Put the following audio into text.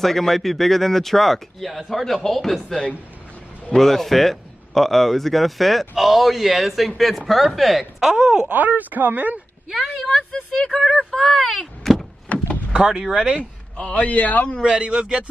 It's like it might be bigger than the truck. Yeah, it's hard to hold this thing. Will it fit? Uh-oh, is it going to fit? Oh yeah, this thing fits perfect. Oh, Otter's coming. Yeah, he wants to see Carter fly. Carter, you ready? Oh yeah, I'm ready. Let's get to